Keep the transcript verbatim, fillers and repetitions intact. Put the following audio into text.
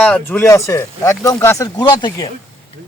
ঝুলে আছে একদম গাছের গোড়া থেকে।